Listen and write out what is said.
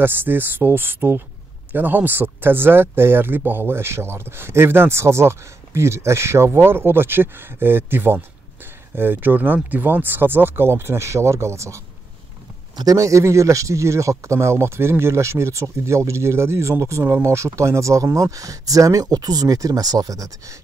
Dəsti, stol, stul. Yəni hamısı təzə, dəyərli, bahalı əşyalardır. Evdən çıxacaq bir əşya var, o da ki divan. Görünən divan çıxacaq, qalan bütün əşyalar qalacaq. Demək, evin yerləşdiyi yeri haqqında məlumat verim. Yerləşmə yeri çox ideal bir yerdədir. 119 nömrəli marşrut dayanacağından cəmi 30 metr məsafədədir.